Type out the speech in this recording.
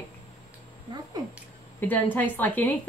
Nothing. It doesn't taste like anything.